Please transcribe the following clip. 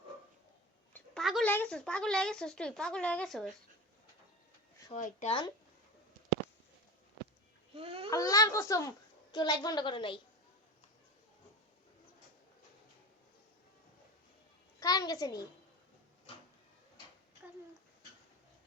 পাগল হয়ে গেছিস, পাগল হয়ে গেছিস তুই, পাগল হয়ে গেছিস শয়তান। আল্লাহর কসম কেউ লাইট বন্ধ করে নাই। কারেন্ট গেছে নি?